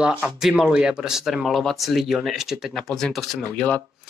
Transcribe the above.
A vymaluje, bude se tady malovat celý dílny, ještě teď na podzim to chceme udělat.